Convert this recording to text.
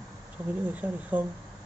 trong khi những người khác thì không.